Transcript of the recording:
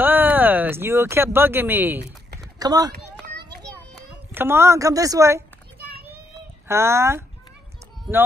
Because you kept bugging me. Come on. Come on, come this way. Huh? No.